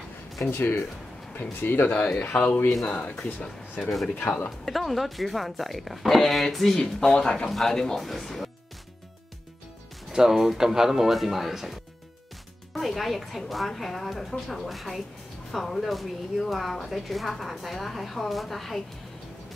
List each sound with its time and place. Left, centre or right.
0.5 s a man's voice: left
4.2 s speech: left
4.5 s speech: centre
10.1 s speech: centre